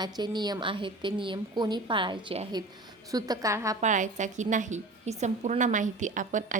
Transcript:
चे नियम आहेत, ते नियम कोणी पाळायचे आहेत, सूतकाळ हा पाळायचा की नाही, ही संपूर्ण माहिती आपण.